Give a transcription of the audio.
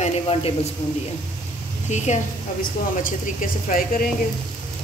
मैंने 1 टेबलस्पून लिया, ठीक है। अब इसको हम अच्छे तरीके से फ्राई करेंगे।